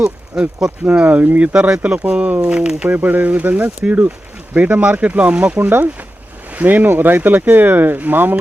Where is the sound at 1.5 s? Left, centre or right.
Centre.